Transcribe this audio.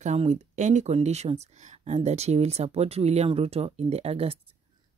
Come with any conditions and that he will support William Ruto in the August.